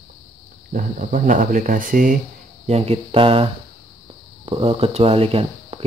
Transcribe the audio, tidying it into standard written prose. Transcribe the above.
Nah, aplikasi yang kita kecualikan.